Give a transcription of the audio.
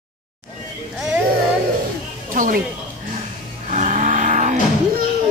Ptolemy.